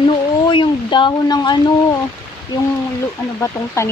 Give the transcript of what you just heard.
Ano, oh, yung dahon ng ano, yung ano ba tong tanim?